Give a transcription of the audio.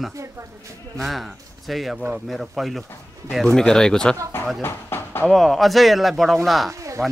मा चाहिँ अब मेरो पहिलो भूमिका रहेको छ। हजुर, अब अझै यसलाई बढाउँला।